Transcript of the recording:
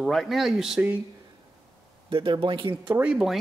Right now you see that they're blinking 3 blinks.